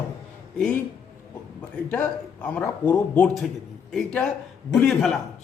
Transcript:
এটা আমরা পৌর বোর্ড থেকে দিই, এইটা গুলিয়ে ফেলা হচ্ছে।